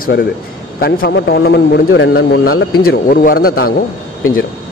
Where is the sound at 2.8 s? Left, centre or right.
Left.